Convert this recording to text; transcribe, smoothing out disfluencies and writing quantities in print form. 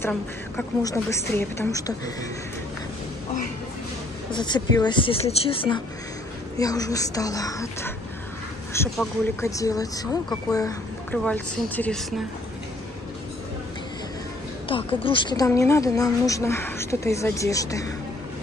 Как можно быстрее, потому что ой, зацепилась, если честно. Я уже устала от шопоголика делать. О, какое покрывальце интересное. Так, игрушки нам не надо, нам нужно что-то из одежды.